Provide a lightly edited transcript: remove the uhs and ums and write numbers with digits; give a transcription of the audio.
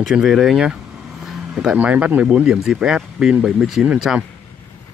Chuyển về đây anh nhé. Hiện tại máy bắt 14 điểm GPS, pin 79%.